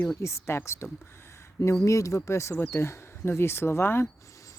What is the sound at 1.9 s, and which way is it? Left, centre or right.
Speech, left.